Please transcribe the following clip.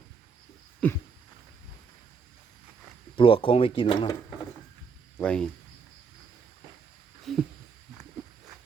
ปลวกคงไม่กินหรอกเนาะ ไว้งี้